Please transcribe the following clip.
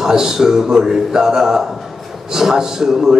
사슴을 따라 사슴을.